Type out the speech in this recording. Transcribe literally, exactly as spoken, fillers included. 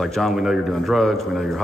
Like, John, we know you're doing drugs. We know you're